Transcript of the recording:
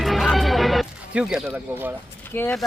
શું કહેતા હતા ગોવાળા? કે.